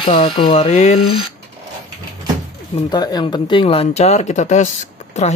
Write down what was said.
Kita keluarin. Bentar, yang penting lancar, kita tes terakhir.